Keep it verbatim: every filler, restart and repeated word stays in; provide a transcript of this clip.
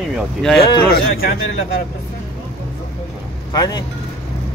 Yoki? Yo, yo, turaversin. Kameralar qarab tursin. Qani?